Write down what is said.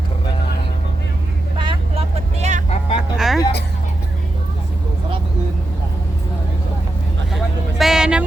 ไปเราปเตี้ย เปน้ำ